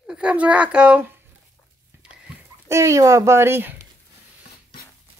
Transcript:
Here comes Rocco. There you are, buddy.